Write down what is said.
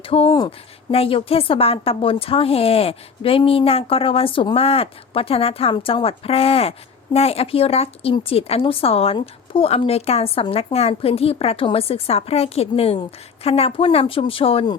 ทุ่ง นายกเทศบาลตำบลช่อแฮ โดยมีนางกรวรรณสุมาศวัฒนธรรมจังหวัดแพร่ นายอภิรักษ์อิมจิตอนุสรณ์ผู้อำนวยการสำนักงานพื้นที่ประถมศึกษาแพร่เขต1คณะผู้นำชุมชน